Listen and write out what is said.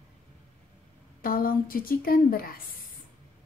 Tolong cucikan beras.